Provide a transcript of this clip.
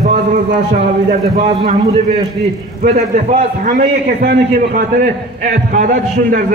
دفاع از رضا شهابی، در دفاع از محمود بهشتی و در دفاع از همه کسانی که به خاطر اعتقاداتشون در.